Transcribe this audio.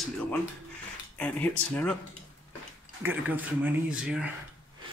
Little one. And here's narrow. Gotta go through my knees here.